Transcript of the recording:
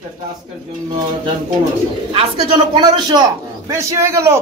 আজকের জন্য 1500। আজকের জন্য 1500 বেশি হয়ে গেল।